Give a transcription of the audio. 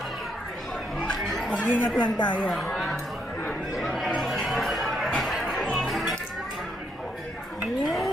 Mag-ingat lang tayo.